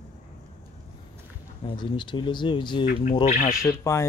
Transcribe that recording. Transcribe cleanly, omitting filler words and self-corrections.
হ্যাঁ, জিনিসটা হইলো যে ওই যে মোরগ হাঁসের পায়ে।